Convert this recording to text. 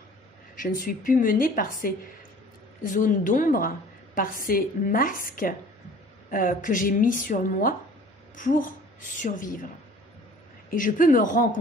Je ne suis plus menée par ces zones d'ombre, par ces masques que j'ai mis sur moi pour survivre. Et je peux me rencontrer.